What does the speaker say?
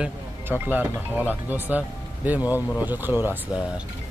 Choklarning holati do'stlar, bemalol murojaat qilaverasizlar.